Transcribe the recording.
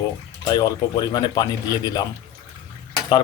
তাই অল্প পরিমাণে পানি দিয়ে দিলাম। তার।